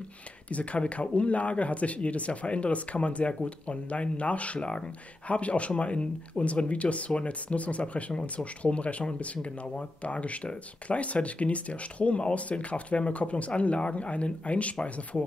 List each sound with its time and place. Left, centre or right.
0.5 s speech: left
4.6 s speech: left
5.3 s speech: left